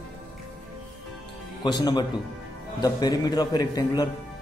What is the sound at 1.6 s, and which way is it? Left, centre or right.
A man's voice, centre.